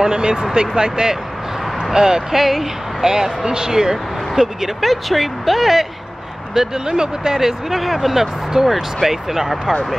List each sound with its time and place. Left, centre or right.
0.0 s speech: right
2.3 s speech: centre
3.0 s speech: centre
4.8 s speech: centre
6.5 s speech: centre
7.8 s speech: centre
8.6 s speech: right
9.0 s speech: centre